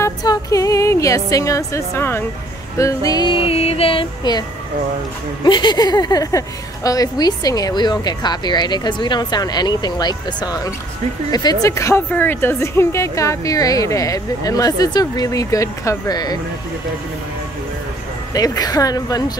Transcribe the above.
Talking. Yeah, sing us a song. Believe it. Yeah. Oh, if we sing it, we won't get copyrighted because we don't sound anything like the song. If it's a cover, it doesn't get copyrighted unless it's a really good cover. I'm gonna have to get back into my Aguilera stuff. They've got a bunch